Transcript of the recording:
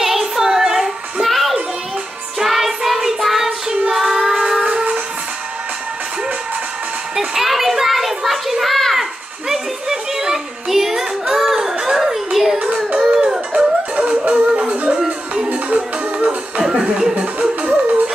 For maybe strikes every time she moves. Then everybody's watching her, but she's looking like you, you, you, you, you.